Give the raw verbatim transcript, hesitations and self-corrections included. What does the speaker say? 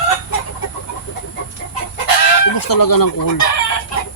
Ubos talaga ng kuhol.